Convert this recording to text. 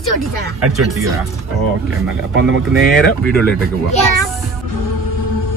അടിച്ചോട്ടിച്ചാ. Okay, എന്നാലേ അപ്പൊ നമുക്ക് നേരെ വീഡിയോയിലേക്ക് പോവാം.